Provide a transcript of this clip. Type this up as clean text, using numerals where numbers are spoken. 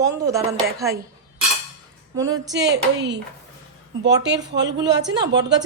বন্ধ, দাঁড়ান দেখাই। মনে হচ্ছে ওই বটের ফলগুলো আছে না, বট গাছের।